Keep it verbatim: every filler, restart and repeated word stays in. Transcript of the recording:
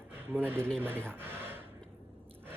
Mao na dilema diha.